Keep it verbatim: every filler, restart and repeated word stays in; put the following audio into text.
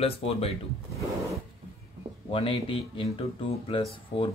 Plus four by two. One eighty into two plus four.